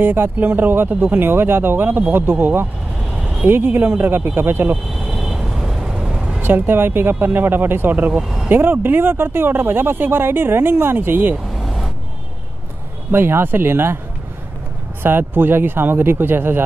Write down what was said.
एक आध किलोमीटर होगा तो दुख नहीं होगा, ज़्यादा होगा ना तो बहुत दुख होगा। 1 ही किलोमीटर का पिकअप है। चलो चलते भाई पिकअप करने फटाफट इस ऑर्डर को। देख रहे हो डिलीवर करते ही ऑर्डर बजा, बस एक बार आईडी रनिंग में आनी चाहिए भाई। यहाँ से लेना है शायद पूजा की सामग्री कुछ ऐसा।